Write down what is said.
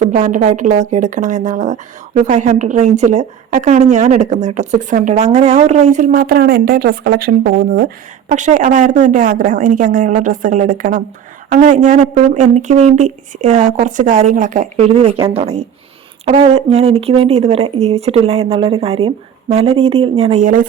Branded ആയിട്ടുള്ളതൊക്കെ എടുക്കണം എന്നുള്ളത്. ഒരു 500 റേഞ്ചിൽ ഒക്കെയാണ് ഞാൻ എടുക്കുന്നത് കേട്ടോ. 600 അങ്ങനെ ആ ഒരു റേഞ്ചിൽ മാത്രമാണ് എന്റെ ഡ്രസ്സ് കളക്ഷൻ പോകുന്നത്. പക്ഷേ അതായിരുന്നു എന്റെ ആഗ്രഹം, എനിക്ക് അങ്ങനെയുള്ള ഡ്രസ്സുകൾ എടുക്കണം. അങ്ങനെ ഞാൻ എപ്പോഴും എനിക്ക് വേണ്ടി കുറച്ച് കാര്യങ്ങളൊക്കെ എഴുതി വെക്കാൻ തുടങ്ങി. അതായത് ഞാൻ എനിക്ക് വേണ്ടി ഇതുവരെ ജീവിച്ചിട്ടില്ല എന്നുള്ളൊരു കാര്യം നല്ല രീതിയിൽ ഞാൻ റിയലൈസ്.